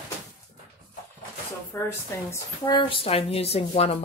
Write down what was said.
So first things first, I'm using one of